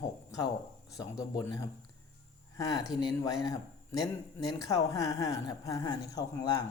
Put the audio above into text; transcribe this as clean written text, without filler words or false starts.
6 เข้า 2 ตัวบนนะครับ 5 ที่เน้นไว้นะครับ เน้นเข้า 55 นะครับ 55 นี่เข้าข้างล่าง